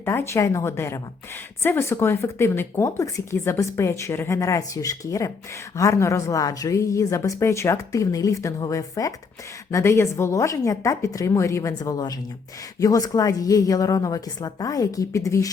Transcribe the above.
Та чайного дерева. Це високоефективний комплекс, який забезпечує регенерацію шкіри, гарно розгладжує її, забезпечує активний ліфтинговий ефект, надає зволоження та підтримує рівень зволоження. В його складі є гіалуронова кислота, який підвищує